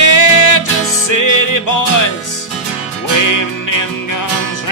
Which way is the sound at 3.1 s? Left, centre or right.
Left.